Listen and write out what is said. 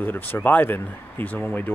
Of surviving using one-way door.